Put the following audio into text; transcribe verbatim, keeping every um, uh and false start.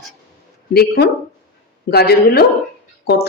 দেখুন গাজরগুলো কত।